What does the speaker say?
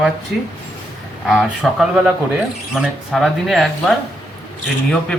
খাওয়াচ্ছি। আর সকালবেলা করে মানে সারাদিনে একবার এই নিও।